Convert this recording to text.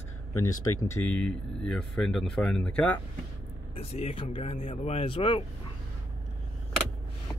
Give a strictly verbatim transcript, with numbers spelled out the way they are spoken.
When you're speaking to your friend on the phone in the car. There's the aircon going the other way as well.